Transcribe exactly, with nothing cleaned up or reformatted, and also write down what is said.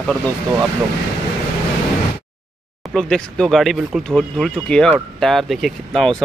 करो दोस्तों। आप लोग आप लोग देख सकते हो गाड़ी बिल्कुल धुल धुल चुकी है और टायर देखिए कितना औसम।